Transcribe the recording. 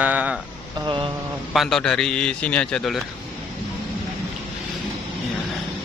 Pantau dari sini aja dulur. Ya.